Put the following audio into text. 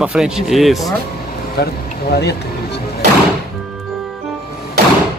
Pra frente, isso. Clareta que eles.